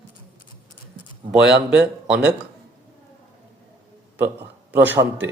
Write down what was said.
বয়ে আনবে অনেক প্রশান্তি।